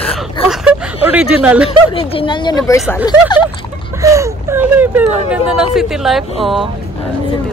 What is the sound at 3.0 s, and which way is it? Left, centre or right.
Speech, centre.